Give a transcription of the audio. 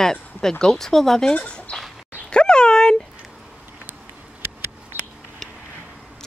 The goats will love it. Come on.